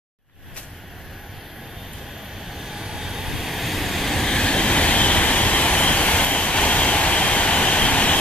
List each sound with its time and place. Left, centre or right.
2.4 s vehicle: centre
4.3 s vehicle: left